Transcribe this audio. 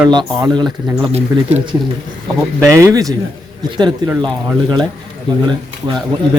ഉള്ള ആളുകളൊക്കെ ഞങ്ങളെ മുമ്പിലേക്ക് വെച്ചിരുന്നത്. അപ്പോൾ ദയവ് ചെയ്ത് ഇത്തരത്തിലുള്ള ആളുകളെ നിങ്ങൾ.